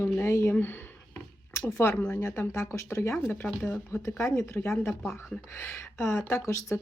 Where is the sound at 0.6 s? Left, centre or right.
Left.